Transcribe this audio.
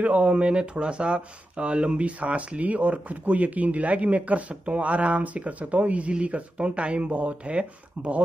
मैंने थोड़ा सा लंबी सांस ली और खुद को यकीन दिलाया कि मैं कर सकता हूँ, आराम से कर सकता हूँ, ईजीली कर सकता हूँ, टाइम बहुत है, बहुत।